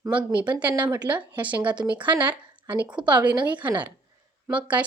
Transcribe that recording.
मग मी पण त्यांना म्हटलं, ह्या शेंगा तुम्ही खाणार आणि खूप आवडीनंही खाणार. मग काय.